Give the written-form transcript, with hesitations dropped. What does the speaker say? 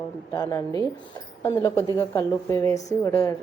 ఉంటానండి. అందులో కొద్దిగా కల్లుప్పు వేసి.